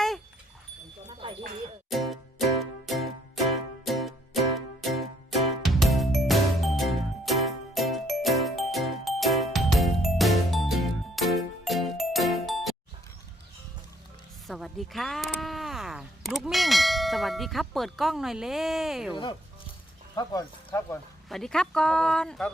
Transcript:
สวัสดีค่ะ ลูกมิ่ง สวัสดีครับ เปิดกล้องหน่อยเร็ว ครับก่อนครับก่อน สวัสดีครับก่อน ครับ